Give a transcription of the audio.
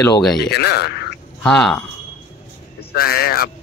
लोग हैं ये। ठीक है ना? हाँ। ऐसा है, आप।